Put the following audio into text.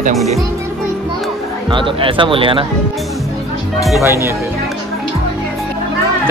है मुझे। हाँ तो ऐसा बोलेगा ना कि भाई नहीं है फिर।